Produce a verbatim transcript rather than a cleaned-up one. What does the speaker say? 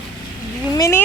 Mini.